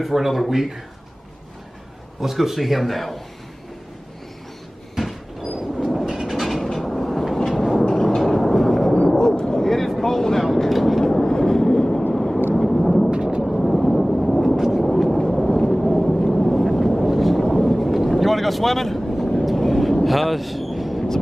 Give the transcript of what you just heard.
For another week. Let's go see him now. It is cold out here. You want to go swimming? It's